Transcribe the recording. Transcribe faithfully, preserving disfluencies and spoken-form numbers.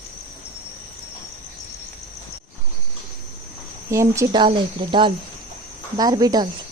ही आमची डॉल आहे इकडे, doll, Barbie doll.